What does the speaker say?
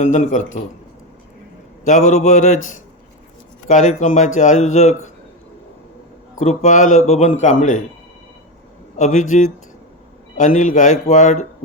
अभिनंदन करतो. त्याबरोबरच कार्यक्रमाचे आयोजक कृपाल बबन कांबळे, अभिजित अनिल गायकवाड.